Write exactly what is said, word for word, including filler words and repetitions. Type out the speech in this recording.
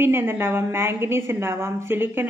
പിന്നെ എന്തുണ്ടാവാം? മാംഗനീസ് ഉണ്ടാവാം, സിലിക്കൺ.